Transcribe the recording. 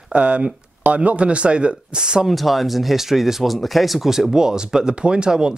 I'm not going to say that sometimes in history this wasn't the case, of course it was, but the point I want